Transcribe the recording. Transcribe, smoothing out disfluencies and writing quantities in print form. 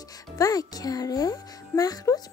و کره مخلوط.